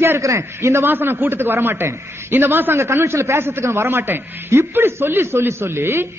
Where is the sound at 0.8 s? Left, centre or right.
Right.